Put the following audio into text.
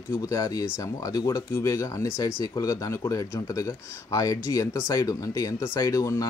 Cube తయారు చేసామో అది కూడా క్యూబేగా, అన్ని సైడ్స్ ఈక్వల్గా దానికి కూడా ఎడ్జ్ ఉంటుందిగా. ఆ ఎడ్జ్ ఎంత సైడ్ అంటే ఎంత సైడ్ ఉన్న.